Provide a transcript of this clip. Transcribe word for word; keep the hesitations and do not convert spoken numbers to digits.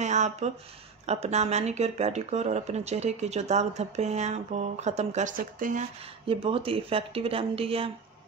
आप अपना manicure, pedicure और अपने चेहरे के जो दाग धब्बे हैं वो ख़त्म कर सकते हैं। ये बहुत ही इफ़ेक्टिव रेमेडी है।